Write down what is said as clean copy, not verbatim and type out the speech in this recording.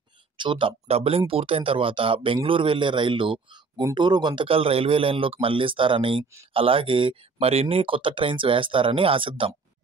చూద్దాం, డబ్లింగ్ పూర్తయిన తర్వాత బెంగళూరు వెళ్లే రైళ్లు గుంటూరు గుంతకల్ రైల్వే లైన్లోకి మళ్లిస్తారని, అలాగే మరిన్ని కొత్త ట్రైన్స్ వేస్తారని ఆశిద్దాం.